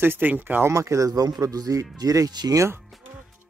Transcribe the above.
Vocês têm calma que eles vão produzir direitinho.